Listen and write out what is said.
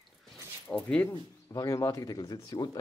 Auf jedem Variomatic-Deckel sitzt hier unten